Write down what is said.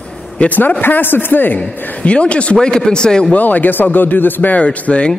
It's not a passive thing. You don't just wake up and say, well, I guess I'll go do this marriage thing.